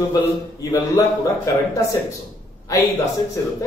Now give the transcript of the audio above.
ಇವೆಲ್ಲ ಕೂಡ current assets. ಐದು ಅಸೆಟ್ಸ್ ಇರುತ್ತೆ.